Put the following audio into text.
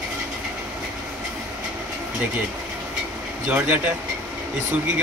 देखिए जॉर्जेट है, इस सूट की।